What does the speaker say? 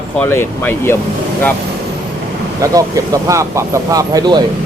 คอเลตใหม่เอี่ยมครับ แล้วก็เก็บสภาพปรับสภาพให้ด้วย